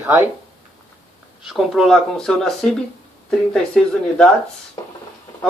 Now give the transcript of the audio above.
High. A gente comprou lá com o seu Nassib, 36 unidades.